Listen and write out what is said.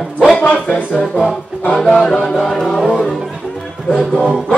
Tó bá fẹsẹ̀ kọ alára lára òru. Ẹ̀gàn.